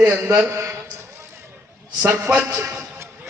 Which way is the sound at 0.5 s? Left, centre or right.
Right.